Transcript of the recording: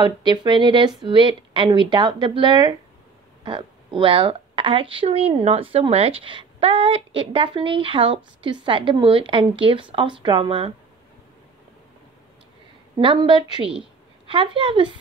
How different it is with and without the blur? Well, actually not so much, but it definitely helps to set the mood and gives off drama. Number 3. Have you ever